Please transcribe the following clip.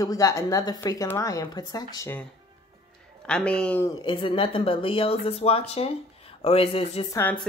We got another freaking lion, protection. I mean, is it nothing but Leos that's watching? Or is it just time to